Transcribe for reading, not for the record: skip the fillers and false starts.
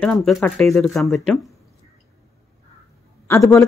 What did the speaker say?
നമുക്ക് കട്ട് ചെയ്തെടുക്കാൻ പറ്റും. അതുപോലെ